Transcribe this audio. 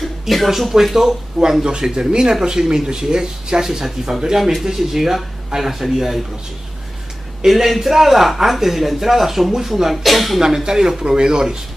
Y por supuesto, cuando se termina el procedimiento y se hace satisfactoriamente, se llega a la salida del proceso. En la entrada, antes de la entrada, son fundamentales los proveedores.